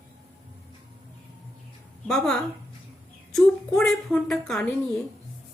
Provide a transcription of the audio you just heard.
বাবা চুপ করে ফোনটা কানে নিয়ে।